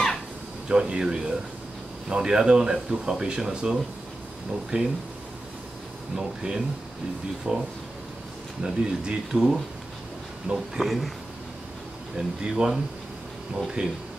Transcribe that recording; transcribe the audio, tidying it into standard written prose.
joint area. Now the other one, I have two palpation also, no pain, no pain. This is D4. Now this is D2, no pain, and D1, no pain.